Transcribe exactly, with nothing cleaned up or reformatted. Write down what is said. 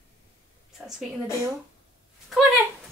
Does that sweeten the deal? Come on here.